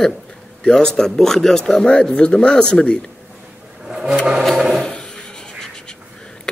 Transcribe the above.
דו האסט א בחור, דו האסט א מיידל, וואס איז די מעשה מיט דיר?